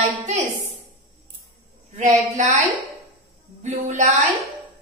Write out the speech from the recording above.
Like this. Red line, blue line,